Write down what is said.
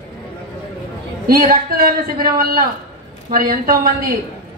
ఈ రక్తదాన శిబిరం వల్ల మరి ఎంతో మంది.